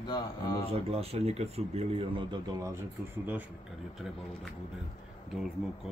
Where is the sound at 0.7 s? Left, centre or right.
Right.